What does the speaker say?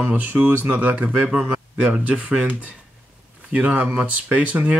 Normal shoes, not like the VaporMax. They are different. You don't have much space on here.